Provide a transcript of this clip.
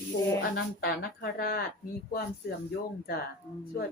ปู่อนันตนาคราชมีความเสื่อมโยงจ้ะช่วย